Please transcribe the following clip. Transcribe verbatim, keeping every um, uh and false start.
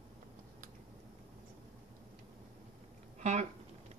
Hot.